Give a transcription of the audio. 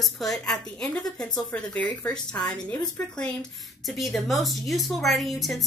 Was put at the end of a pencil for the very first time, and it was proclaimed to be the most useful writing utensil.